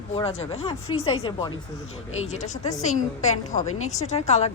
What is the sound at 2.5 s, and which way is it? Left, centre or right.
Speech, centre.